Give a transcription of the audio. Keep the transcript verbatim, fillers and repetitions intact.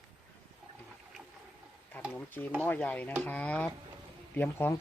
ทำขนมจีนหม้อใหญ่นะครับ เตรียมของ